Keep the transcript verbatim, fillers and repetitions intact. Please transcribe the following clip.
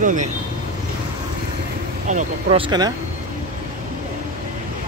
Ganun eh. Ano, cross ka na?